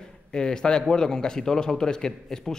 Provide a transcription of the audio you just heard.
Está de acuerdo con casi todos los autores que expuso.